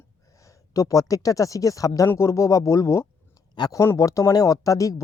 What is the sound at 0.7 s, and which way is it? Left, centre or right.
Speech, left.